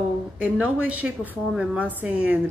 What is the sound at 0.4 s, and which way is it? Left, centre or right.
A woman's voice, centre.